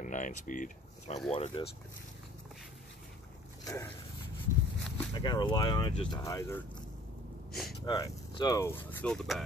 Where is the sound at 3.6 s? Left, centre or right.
Centre.